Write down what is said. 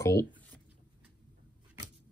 Colt.